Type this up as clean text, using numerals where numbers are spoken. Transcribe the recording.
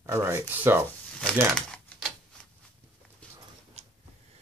All right, so again.